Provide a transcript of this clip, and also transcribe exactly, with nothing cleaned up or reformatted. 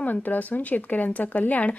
मंत्र असून शेतकऱ्यांचं कल्याण.